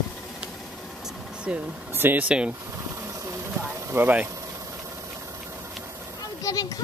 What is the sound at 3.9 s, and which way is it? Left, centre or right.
Speech, right.